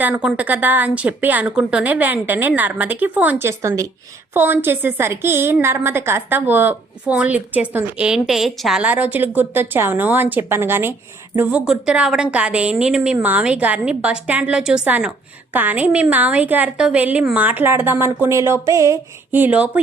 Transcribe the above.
అనుకుంటా కదా అని చెప్పి అనుకుంటూనే వెంటనే నర్మదకి ఫోన్ చేస్తుంది. ఫోన్ చేసేసరికి నర్మద కాస్త ఫోన్ లిఫ్ట్ చేస్తుంది. ఏంటే చాలా రోజులకు గుర్తొచ్చావును అని చెప్పాను. కానీ నువ్వు గుర్తు రావడం కాదే, నేను మీ మామయ్య గారిని బస్ స్టాండ్లో చూశాను. కానీ మీ మామయ్య గారితో వెళ్ళి మాట్లాడదాం అనుకునే లోపే ఈ లోపు.